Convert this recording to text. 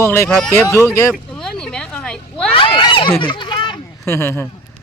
งเลยครับ เก็บสูงเก็บ เงินนี่แม่เอาให้ว้าย